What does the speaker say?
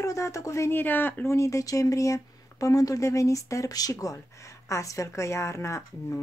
Odată cu venirea lunii decembrie, pământul deveni sterp și gol, astfel că iarna nu